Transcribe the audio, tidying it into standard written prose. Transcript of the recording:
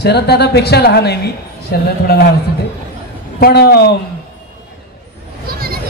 शरददादापेक्षा लहान आहे मी, शरद थोडा लहान असते ते पण.